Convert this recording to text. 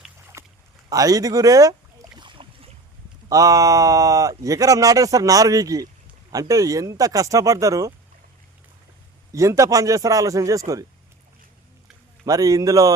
ఐదుగురే ఎకరం నాటేస్తారు నార్వీకి. అంటే ఎంత కష్టపడతారు, ఎంత పని చేస్తారో ఆలోచన చేసుకోరు. మరి ఇందులో.